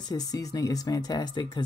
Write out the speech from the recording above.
His seasoning is fantastic because